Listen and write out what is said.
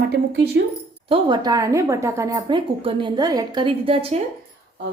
માટે મૂકીશું. તો વટાણા અને બટાકાને આપણે કુકરની અંદર એડ કરી દીધા છે.